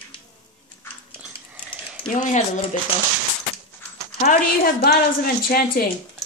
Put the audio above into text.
You only had a little bit though. How do you have bottles of enchanting?